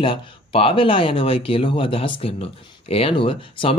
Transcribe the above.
පාවෙලා යනවයි කියලා ඔහු අදහස් කරනවා. ඒ අනුව.